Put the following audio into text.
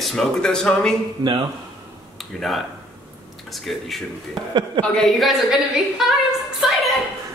Smoke with us, homie? No. You're not. That's good. You shouldn't be. Okay, you guys are gonna be. Hi, I'm so excited.